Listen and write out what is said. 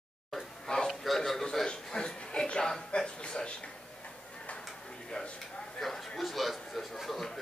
Gotta go there. John, last possession. What you guys? Gosh, which last possession? I felt like that.